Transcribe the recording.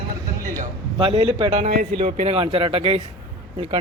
വലയിൽ പെടാനായ സിലോപ്പിനെ കാണിച്ചു തരാം കേട്ടോ ഗൈസ്.